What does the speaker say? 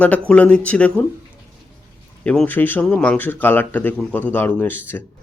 এটা খুলে নিচ্ছি দেখুন, এবং সেই সঙ্গে মাংসের কালারটা দেখুন কত দারুণ এসছে।